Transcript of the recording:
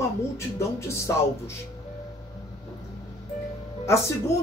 Multidão de salvos. A segunda